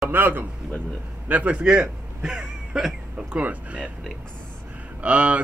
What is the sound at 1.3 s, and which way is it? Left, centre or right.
Speech, right.